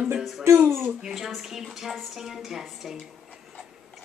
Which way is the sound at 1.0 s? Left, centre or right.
Centre.